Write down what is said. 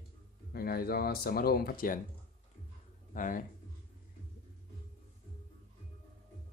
Màn hình này do Smart Home phát triển. Đấy.